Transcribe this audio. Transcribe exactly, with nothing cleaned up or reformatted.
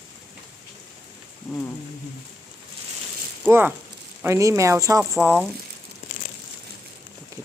อืม กลัวไอ้นี่แมวชอบฟ้อง